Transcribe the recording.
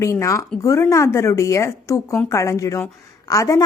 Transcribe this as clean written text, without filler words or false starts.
அப்படின்னா குருநாதருடைய தூக்கம் களைஞ்சிடும். அதனால.